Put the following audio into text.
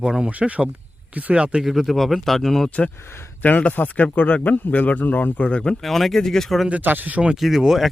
পরামর্শে সব কিছুই আতিক এগ্রোতে পাবেন। তার জন্য হচ্ছে চ্যানেলটা সাবস্ক্রাইব করে রাখবেন, bell button on করে রাখবেন। অনেকে জিজ্ঞেস করেন যে চাষের সময় কী দিব।